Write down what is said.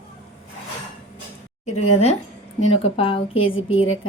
కదా, నేను ఒక పావు కేజీ బీరకాయ.